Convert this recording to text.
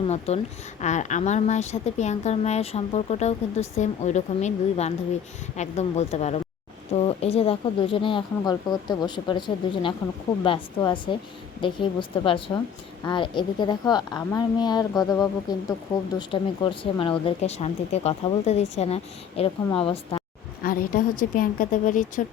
মতন। আর আমার মায়ের সাথে প্রিয়াঙ্কার মায়ের সম্পর্কটাও কিন্তু সেম ওই রকমই, দুই বান্ধবী একদম বলতে পারো। তো এই যে দেখো দুজনেই এখন গল্প করতে বসে পড়েছে, দুজন এখন খুব ব্যস্ত আছে, দেখেই বুঝতে পারছো। আর এদিকে দেখো আমার মেয়ে আর গদবাবু কিন্তু খুব দুষ্টামি করছে, মানে ওদেরকে শান্তিতে কথা বলতে দিচ্ছে না, এরকম অবস্থা। আর এটা হচ্ছে প্রিয়াঙ্কাদের বাড়ির ছোট্ট।